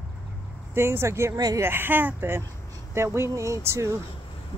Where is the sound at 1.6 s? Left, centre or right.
Right.